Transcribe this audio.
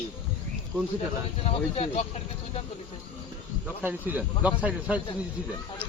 কোন সিটা? Lock side season, lock side side season.